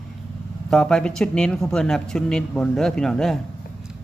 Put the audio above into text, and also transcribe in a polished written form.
ต่อไปเป็นชุดเน้นของเพิ่นนะครับ ชุดเน้นบนเด้อพี่น้องเด้อ